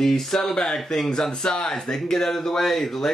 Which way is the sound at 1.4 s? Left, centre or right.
Left.